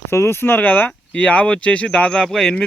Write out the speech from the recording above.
so చూస్తున్నారు కదా, ఈ ఆవు వచ్చేసి దాదాపుగా 8